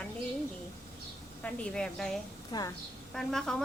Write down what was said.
นดีดี ฝันดีแบบใด ค่ะ ฝันว่าเขา